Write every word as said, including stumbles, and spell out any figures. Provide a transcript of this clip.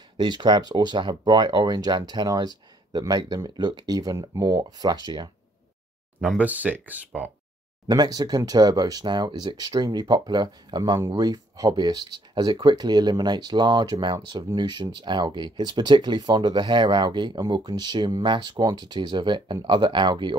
These crabs also have bright orange antennae that make them look even more flashier. Number six spot. The Mexican turbo snail is extremely popular among reef hobbyists as it quickly eliminates large amounts of nuisance algae. It's particularly fond of the hair algae and will consume mass quantities of it and other algae.